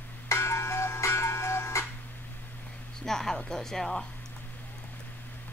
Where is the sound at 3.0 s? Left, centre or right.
Centre.